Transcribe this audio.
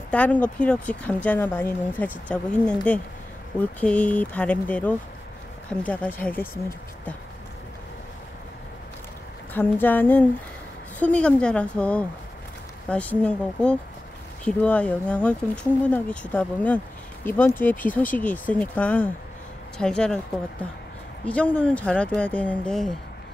다른 거 필요 없이 감자나 많이 농사 짓자고 했는데 올케이 바람대로 감자가 잘 됐으면 좋겠다. 감자는 수미 감자라서 맛있는 거고 비료와 영양을 좀 충분하게 주다 보면 이번 주에 비 소식이 있으니까 잘 자랄 것 같다. 이 정도는 자라줘야 되는데.